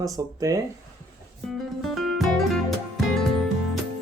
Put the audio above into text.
어때?